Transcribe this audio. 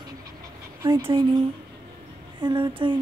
Hi, Tiny. Hello, Tiny.